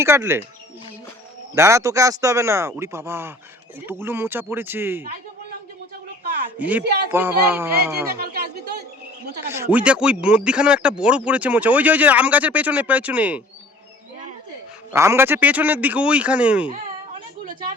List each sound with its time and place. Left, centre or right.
0.0 s speech: centre
1.5 s speech: centre
6.6 s speech: centre
6.8 s speech: right
7.1 s speech: centre
9.2 s speech: right
9.7 s speech: centre
14.9 s speech: centre
17.4 s a sound: right